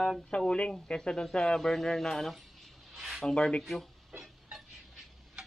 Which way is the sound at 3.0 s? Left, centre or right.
Centre.